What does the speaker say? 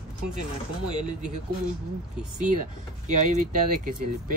Funcionar, como ya les dije, como un fungicida que va a evitar de que se le pegue.